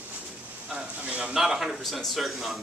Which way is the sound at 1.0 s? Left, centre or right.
Right.